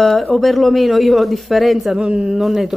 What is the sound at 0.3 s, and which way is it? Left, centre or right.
A woman's voice, centre.